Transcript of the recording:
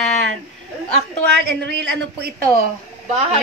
Actual and real ano po ito? Bahay.